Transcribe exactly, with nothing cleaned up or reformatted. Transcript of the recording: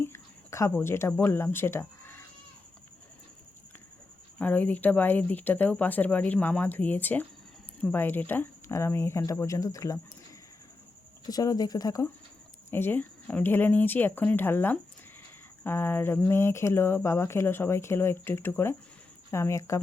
খাবো, যেটা বললাম সেটা। আর ওই দিকটা, বাইরের দিকটাতেও পাশের বাড়ির মামা ধুয়েছে বাইরেটা, আর আমি এখানটা পর্যন্ত ধুলাম। তো চলো দেখতে থাকো। এই যে আমি ঢেলে নিয়েছি, এক্ষুনি ঢাললাম। আর মেয়ে খেলো, বাবা খেলো, সবাই খেলো একটু একটু করে। আমি এক কাপ।